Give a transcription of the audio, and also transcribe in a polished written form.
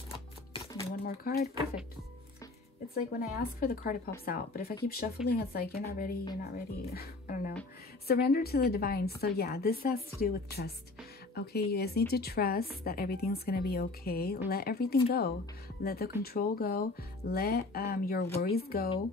And one more card. Perfect. It's like when I ask for the card, it pops out. But if I keep shuffling, it's like, you're not ready, you're not ready. I don't know. Surrender to the divine. So yeah, this has to do with trust. Okay, you guys need to trust that everything's going to be okay. Let everything go. Let the control go. Let your worries go.